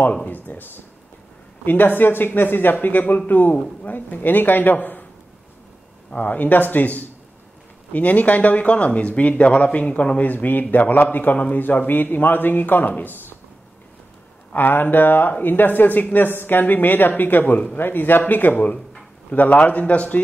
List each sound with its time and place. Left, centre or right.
0.1 s speech: left
6.2 s speech: left
14.5 s speech: left